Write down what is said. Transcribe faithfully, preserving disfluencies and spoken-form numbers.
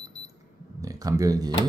네, 감별기.